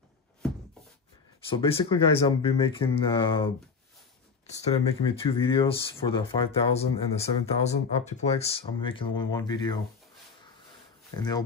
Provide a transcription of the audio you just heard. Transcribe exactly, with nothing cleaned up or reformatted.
So basically, guys, I'm be making, uh, instead of making me two videos for the five thousand and the seven thousand Optiplex, I'm making only one video, and they'll